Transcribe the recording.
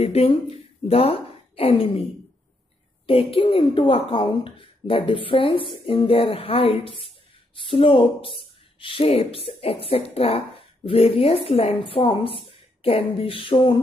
Leading the enemy. Taking into account the difference in their heights, slopes, shapes, etc., various landforms can be shown.